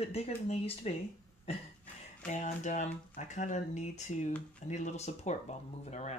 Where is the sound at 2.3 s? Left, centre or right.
Left.